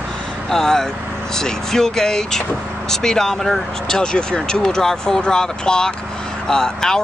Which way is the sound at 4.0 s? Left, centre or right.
Left.